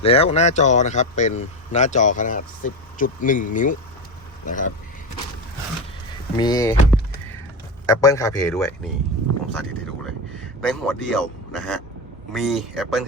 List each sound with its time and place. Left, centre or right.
0.0 s speech: centre
6.3 s a man's voice: centre